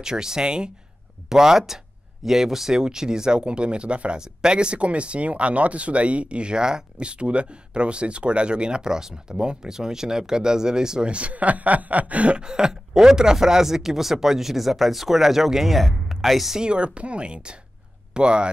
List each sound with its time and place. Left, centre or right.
0.0 s speech: centre
11.1 s speech: right
12.4 s speech: centre
16.5 s speech: right